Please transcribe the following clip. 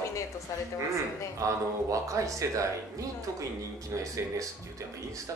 ミネートされてますよね。若い世代に特に人気の SNS っていうと、やっぱインスタ。